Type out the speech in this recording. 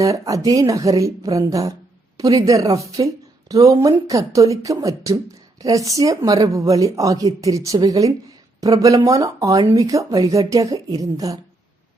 அதே நகரில் பிறந்தார். புனித ரஃபேல் ரோமன் கத்தோலிக்க மற்றும் ரஷ்ய மரபு வழி ஆகிய திருச்சபைகளின் பிரபலமான ஆன்மீக வழிகாட்டியாக இருந்தார்.